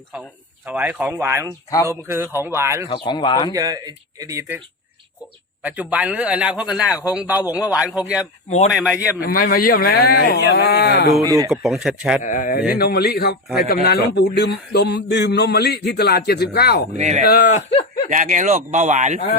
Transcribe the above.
ของถวายของหวาน ครับ นมคือของหวาน ครับของหวาน คงจะอดีตปัจจุบันหรืออนาคตกันหน้าคงเบาหวงว่าหวานคงจะ หมด ไม่มาเยี่ยม ไม่มาเยี่ยมแล้ว ไม่เยี่ยมแล้ว ดูกระป๋องชัด นี่นมมะลิครับในตำนานหลวงปู่ดื่มนมมะลิที่ตลาด 79 นี่แหละ เออ ยาแก้โรคเบาหวาน